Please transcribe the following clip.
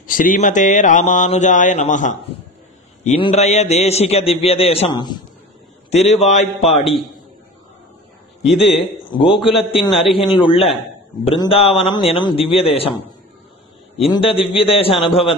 ஸ்ரீமதே ராமானுஜாய நமஹ. இன்றைய தேசிக திவ்யதேசம் திருவாய்ப்பாடி. இது கோகுலத்தின் அருகில் உள்ள பிருந்தாவனம் எனும் திவ்யதேசம். இந்த திவ்யதேச அனுபவ.